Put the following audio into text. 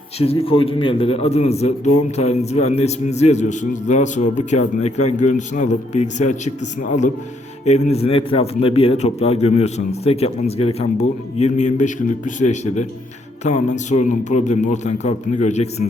Çizgi koyduğum yerlere adınızı, doğum tarihinizi ve anne isminizi yazıyorsunuz. Daha sonra bu kağıdın ekran görüntüsünü alıp bilgisayar çıktısını alıp evinizin etrafında bir yere toprağa gömüyorsunuz. Tek yapmanız gereken bu. 20-25 günlük bir süreçte de tamamen sorunun, problemin ortadan kalktığını göreceksiniz.